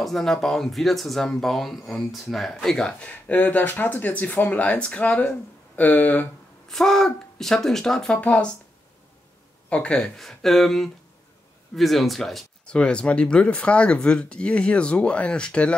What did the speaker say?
Auseinanderbauen, wieder zusammenbauen und naja, egal. Da startet jetzt die Formel 1 gerade. Fuck, ich habe den Start verpasst. Okay, wir sehen uns gleich. So, jetzt mal die blöde Frage. Würdet ihr hier so eine Stelle